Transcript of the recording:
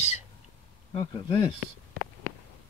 Look at this.